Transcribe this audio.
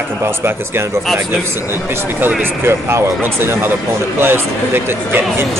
Can bounce back as Ganondorf magnificently, just because of his pure power. Once they know how their opponent plays and predict it, get into